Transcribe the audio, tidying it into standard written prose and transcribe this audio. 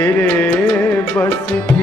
तेरे बस।